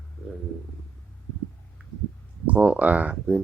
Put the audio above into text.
ก็พื้น